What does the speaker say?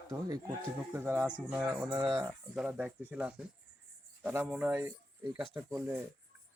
তো এই কর্তৃপক্ষ যারা আছে, ওনারা যারা দায়িত্বশীল আছে, তারা মনে হয় এই কাজটা করলে।